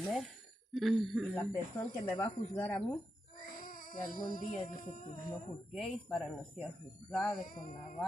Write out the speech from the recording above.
Y la persona que me va a juzgar a mí, que algún día dice que no juzguéis para no ser juzgado con la.